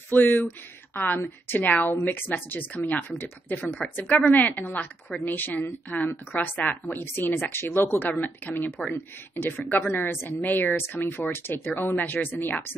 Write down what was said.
flu, to now mixed messages coming out from different parts of government and a lack of coordination across that. And what you've seen is actually local government becoming important and different governors and mayors coming forward to take their own measures in the absence